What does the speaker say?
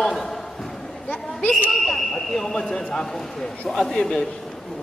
Шу ӀатӀе бераш.